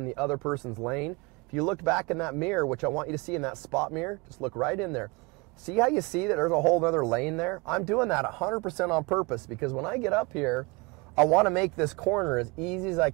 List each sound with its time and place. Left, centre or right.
0.0 s speech: centre